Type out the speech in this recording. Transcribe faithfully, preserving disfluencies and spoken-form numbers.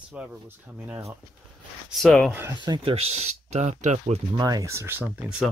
Whatsoever was coming out. So I think they're stopped up with mice or something. So.